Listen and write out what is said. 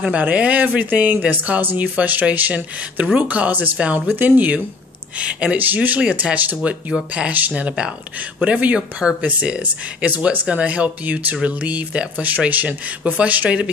About everything that's causing you frustration. The root cause is found within you, and it's usually attached to what you're passionate about. Whatever your purpose is, is what's going to help you to relieve that frustration. We're frustrated.